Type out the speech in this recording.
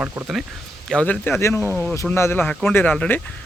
ಮಾಡಿಕೊಡ್ತೀನಿ. ಯಾವುದೇ ರೀತಿ ಅದೇನು ಸುಣ್ಣ ಅದೆಲ್ಲ ಹಾಕ್ಕೊಂಡಿರ ಆಲ್ರೆಡಿ.